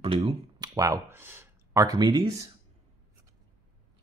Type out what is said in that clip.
Blue. Wow. Archimedes.